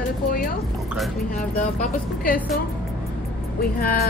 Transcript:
De pollo. Okay. We have the papas con queso. We have